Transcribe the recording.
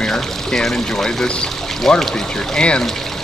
Here can enjoy this water feature and